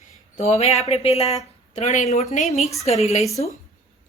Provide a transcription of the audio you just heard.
તો હવે આપણે પહેલાં ત્રણેય લોટને મિક્સ કરી લઈશું.